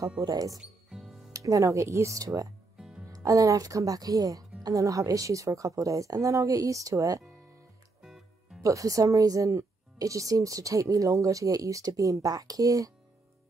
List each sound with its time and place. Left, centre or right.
0.3 s speech: right
0.6 s music: centre
1.3 s speech: right
2.8 s music: centre
3.1 s a woman's voice: right
8.0 s music: centre
8.6 s a woman's voice: right